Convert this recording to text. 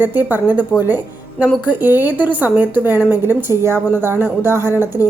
നേരത്തെ പറഞ്ഞതുപോലെ നമുക്ക് ഏതൊരു സമയത്ത് വേണമെങ്കിലും ചെയ്യാവുന്നതാണ്. ഉദാഹരണത്തിന്